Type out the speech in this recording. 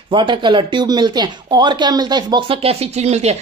Water colour tube मिलते हैं। और क्या मिलता है इस बॉक्स में, कैसी चीज मिलती है?